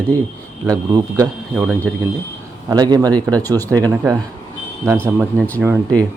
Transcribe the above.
ఇలా గ్రూప్గా ఇవ్వడం జరిగింది. అలాగే మరి ఇక్కడ చూస్తే కనుక దానికి సంబంధించినటువంటి.